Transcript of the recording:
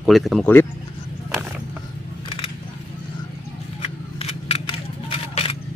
Kulit ketemu kulit.